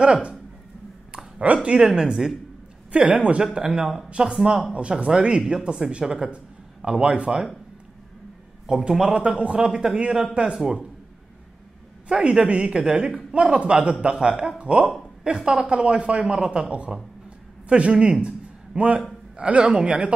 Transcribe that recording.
استغربت، عدت إلى المنزل، فعلا وجدت أن شخص ما أو شخص غريب يتصل بشبكة الواي فاي. قمت مرة أخرى بتغيير ال password، فإذا به كذلك مرت بعض الدقائق، هوب اخترق الواي فاي مرة أخرى، فجننت. على العموم يعني.